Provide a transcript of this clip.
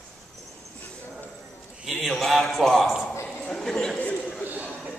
You need a lot of cloth.